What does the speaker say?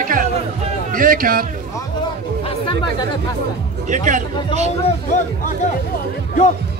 Bekor. Bekor. Yo'q.